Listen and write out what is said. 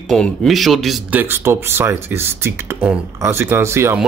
On, make sure this desktop site is ticked on. As you can see, I'm